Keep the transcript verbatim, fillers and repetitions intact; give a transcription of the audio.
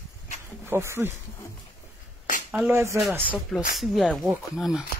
For free. Aloe vera surplus. See where I work now. Now.